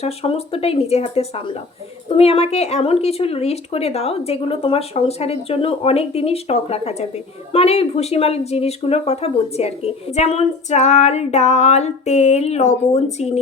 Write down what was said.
সমস্তটাই নিজে হাতে সামলাও। তুমি আমাকে এমন কিছু লিস্ট করে দাও যেগুলো তোমার সংসারের জন্য অনেক দিনই স্টক রাখা যাবে, মানে ওই ভুসিমাল জিনিসগুলোর কথা বলছি আর কি, যেমন চাল, ডাল, তেল, লবণ, চিনি।